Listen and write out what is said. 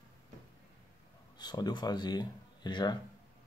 Só de eu fazer, ele já.